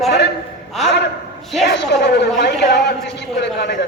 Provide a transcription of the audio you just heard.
পারেন। আর শেষ কথা বলবো, মাইকের আওয়াজ নিশ্চিত করে কানে যাচ্ছে।